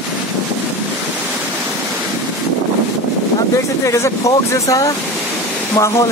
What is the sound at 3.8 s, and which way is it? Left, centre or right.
Speech, left.